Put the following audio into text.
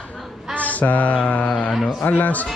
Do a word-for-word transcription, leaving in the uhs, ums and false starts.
Sa ano, ah, last.